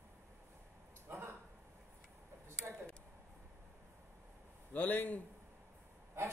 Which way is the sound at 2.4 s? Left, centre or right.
Right.